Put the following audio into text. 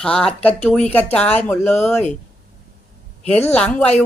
ขาดกระจุยกระจายหมดเลย เห็นหลังไว